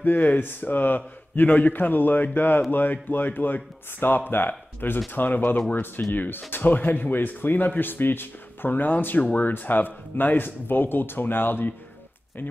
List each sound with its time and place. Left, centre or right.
0.0 s speech: left